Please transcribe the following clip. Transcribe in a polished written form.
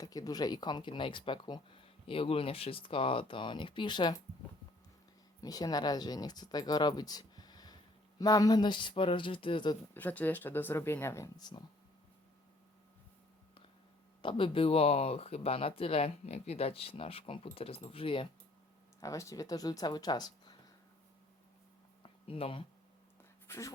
Takie duże ikonki na XP-ku i ogólnie wszystko, to niech pisze. Mi się na razie nie chce tego robić. Mam dość sporo rzeczy jeszcze do zrobienia, więc no. To by było chyba na tyle. Jak widać, nasz komputer znów żyje. A właściwie to żył cały czas. No. W przyszłości.